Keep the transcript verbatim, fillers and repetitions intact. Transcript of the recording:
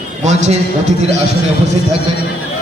মঞ্চে অতিথির আসনে উপস্থিত থাকবেন।